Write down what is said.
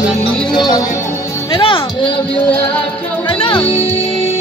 Ano? Ano?